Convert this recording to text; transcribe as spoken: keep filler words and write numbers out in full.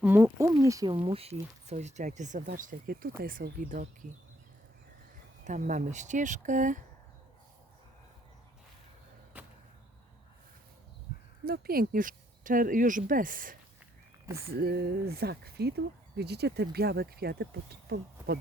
Mu, u mnie się musi coś dziać. Zobaczcie, jakie tutaj są widoki. Tam mamy ścieżkę. No pięknie, już, już bez z, zakwitł. Widzicie te białe kwiaty pod, pod, pod